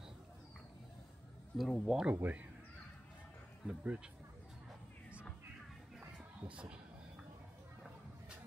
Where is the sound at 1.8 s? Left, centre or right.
Centre.